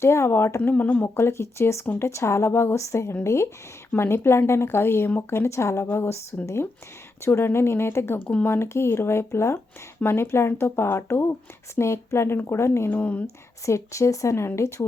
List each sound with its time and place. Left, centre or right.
0.0 s speech: left
0.6 s speech: left
1.1 s speech: left
12.9 s speech: left
13.2 s speech: left